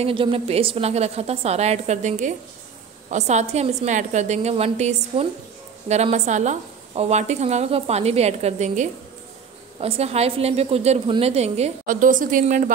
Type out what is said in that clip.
जो हमने पेस्ट बना के रखा था सारा ऐड कर देंगे और साथ ही हम इसमें ऐड कर देंगे 1 टीस्पून गरम मसाला और वाटी खंगा का थोड़ा पानी भी ऐड कर देंगे और इसका हाई फ्लेम पे कुछ देर भुनने देंगे और 2 से 3 मिनट।